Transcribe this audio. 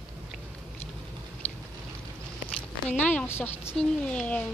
Maintenant, ils ont sorti.